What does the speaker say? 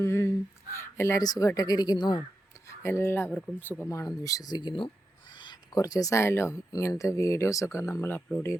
എല്ലാവരും സുഖമായിട്ടൊക്കെ ഇരിക്കുന്നു. എല്ലാവർക്കും സുഖമാണെന്ന് വിശ്വസിക്കുന്നു. കുറച്ച് ദിവസമായല്ലോ ഇങ്ങനത്തെ വീഡിയോസൊക്കെ നമ്മൾ അപ്ലോഡ്.